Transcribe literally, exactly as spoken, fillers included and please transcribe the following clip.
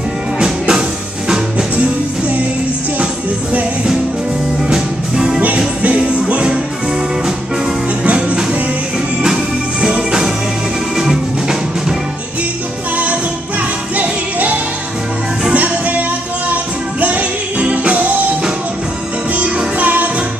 But Tuesday's just as bad. Wednesday's worse, and Thursday's so sad. The eagle flies on Friday, yeah. Saturday I go out to play. Oh, the eagle flies on.